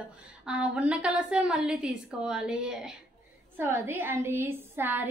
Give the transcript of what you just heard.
ఉన్న కలర్సే మళ్ళీ తీసుకోవాలి. సో అది. అండ్ ఈ శారీ.